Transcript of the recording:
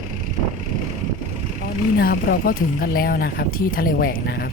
ตอนนี้นะครับเราก็ถึงกันแล้วนะครับที่ทะเลแหวกนะครับ